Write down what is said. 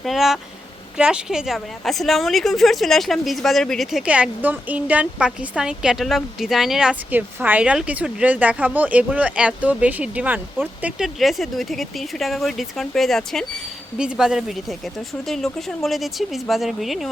আপনারা ক্রাশ খেয়ে যাবেন। আসসালামু আলাইকুম স্যার, চলে আসলাম বীজ বাজার বিডি থেকে। একদম ইন্ডিয়ান পাকিস্তানি ক্যাটালগ ডিজাইনের আজকে ভাইরাল কিছু ড্রেস দেখাবো। এগুলো এত বেশি ডিমান্ড, প্রত্যেকটা ড্রেসে 200 থেকে 300 টাকা করে ডিসকাউন্ট পেয়ে যাচ্ছেন বীজ বাজার বিডি থেকে। তো শুরুতেই লোকেশন বলে দিচ্ছি, বীজ বাজার বিডি, নিউ।